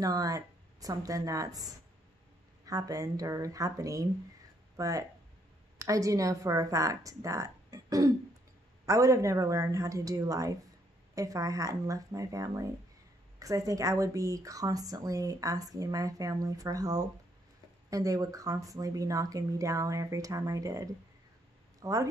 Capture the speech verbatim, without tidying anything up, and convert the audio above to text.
Not something that's happened or happening, but I do know for a fact that I would have never learned how to do life if I hadn't left my family, 'cause I think I would be constantly asking my family for help, and they would constantly be knocking me down every time I did. A lot of